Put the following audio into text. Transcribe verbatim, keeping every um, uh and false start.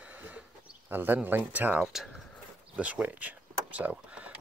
I then linked out the switch. So.